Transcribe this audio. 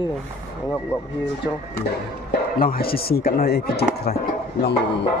Ngop ngop hi jong. Long ha shi sngi katno ei phi dih trai? Long.